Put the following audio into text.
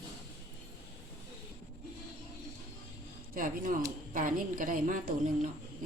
จ้าพี่น้องปลานิ่นก็ได้มาตัวหนึ่งเนาะ